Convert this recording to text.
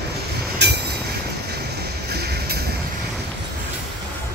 (no speech)